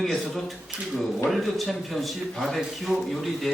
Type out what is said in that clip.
중에서도 특히 그 월드 챔피언십 바베큐 요리.